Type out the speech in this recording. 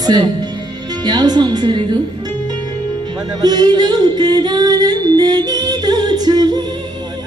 Sir, ಯಾವ song sir ಇದು? ಈ ಲೋಕದಾನಂದ ನೀ ದೋಚುವೆ.